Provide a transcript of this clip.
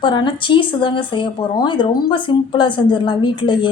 சூப்பரான சீஸ் தாங்க செய்ய போகிறோம். இது ரொம்ப சிம்பிளாக செஞ்சிடலாம் வீட்டிலையே.